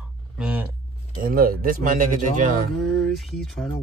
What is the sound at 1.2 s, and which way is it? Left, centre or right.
Speech, right.